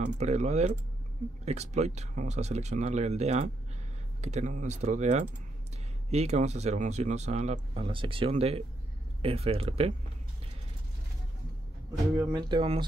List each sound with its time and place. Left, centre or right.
0.0 s speech: right
12.2 s speech: centre